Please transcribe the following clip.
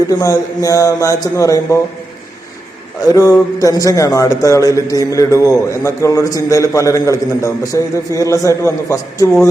Match എന്ന് പറയുമ്പോൾ ഒരു ടെൻഷൻ കാണും, അടുത്ത കളിയിൽ ടീമിലിടുവോ എന്നൊക്കെ ഉള്ളൊരു ചിന്തയിൽ പലരും കളിക്കുന്നുണ്ടാവും. പക്ഷേ ഇത് ഫിയർലെസ് ആയിട്ട് വന്നു. First ball.